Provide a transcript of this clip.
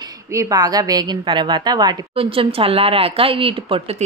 ఇవి బాగా వేగిన తర్వాత వాటి కొంచెం చల్లారాక వీటి పొట్టు.